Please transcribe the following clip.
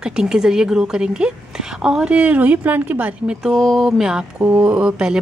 Cutting के ज़रिए grow करेंगे। और रोही प्लांट के बारे में तो मैं आपको पहले।